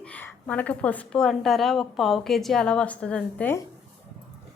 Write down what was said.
మనకు పసుపు అంటారా, ఒక పావు కేజీ అలా వస్తుంది అంతే.